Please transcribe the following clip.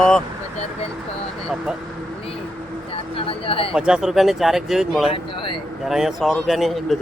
50 રૂપિયાની 6 હે. નહીં, ચાર ખાણા જો હે. 50 રૂપિયાની ચારેક જેવી જ મળે. ત્યારે અહીંયા 100 રૂપિયાની એક ડઝન.